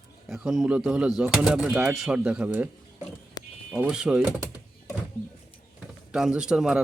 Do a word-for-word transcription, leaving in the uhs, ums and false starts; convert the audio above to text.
এখন মূলত হলো যখনই আপনি ডায়োড শর্ট দেখাবে, অবশ্যই ট্রানজিস্টার মারার।